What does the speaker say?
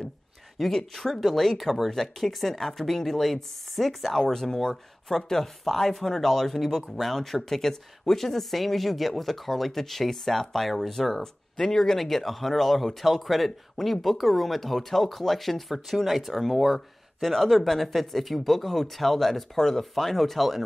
You get trip delay coverage that kicks in after being delayed 6 hours or more for up to $500 when you book round trip tickets, which is the same as you get with a card like the Chase Sapphire Reserve. Then you're going to get $100 hotel credit when you book a room at the Hotel Collections for 2 nights or more. Then other benefits if you book a hotel that is part of the Fine Hotel and